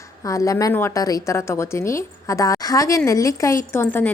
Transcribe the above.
Lemon water ಈ ಥರ ತೊಗೋತೀನಿ. ಹಾಗೆ ನೆಲ್ಲಿಕಾಯಿ ಇತ್ತು ಅಂತ.